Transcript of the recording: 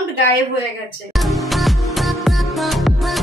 গায়েব হয়ে গেছে।